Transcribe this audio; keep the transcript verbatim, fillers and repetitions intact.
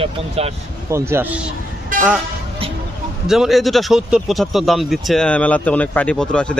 পঞ্চাশ। পঞ্চাশ। আহ, যেমন এই দুটা সত্তর পঁচাত্তর দাম দিচ্ছে। আহ, মেলাতে অনেক পাটিপত্র আছে।